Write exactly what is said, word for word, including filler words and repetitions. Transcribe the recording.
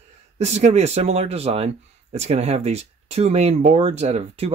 This is gonna be a similar design. It's gonna have these two main boards out of two.